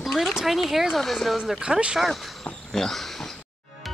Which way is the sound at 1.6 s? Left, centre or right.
Centre.